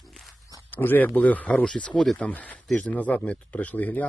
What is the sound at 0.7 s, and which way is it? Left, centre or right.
Speech, left.